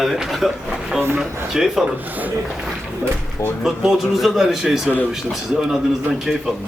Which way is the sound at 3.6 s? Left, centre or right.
Centre.